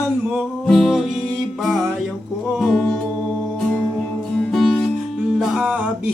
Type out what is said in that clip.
Mo ibayaw ko. Labi.